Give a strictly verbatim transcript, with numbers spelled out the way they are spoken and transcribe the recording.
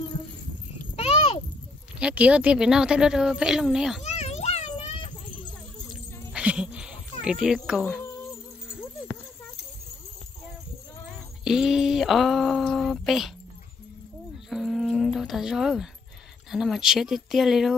Nhà kia thì bên nào thấy đó phải lòng này à? Cái tiếng câu i o p đâu ta rồi nó mà chết đi tia lên.